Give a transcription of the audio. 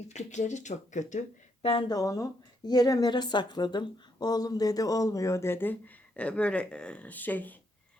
İplikleri çok kötü. Ben de onu yere mere sakladım. Oğlum dedi olmuyor dedi. Böyle şey.